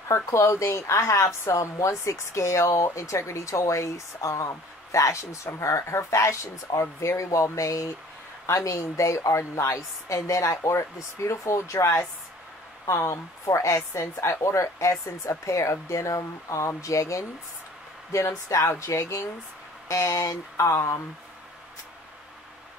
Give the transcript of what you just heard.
Her clothing. I have some 1/6 scale Integrity Toys fashions from her. Her fashions are very well made. I mean, they are nice. And then I ordered this beautiful dress for Essence. I ordered Essence a pair of denim jeggings, denim style jeggings, and